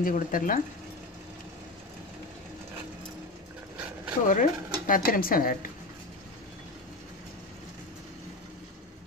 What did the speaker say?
கொடுத்துடலாம். இப்போ ஒரு 10 நிமிஷம் வேகட்டும்.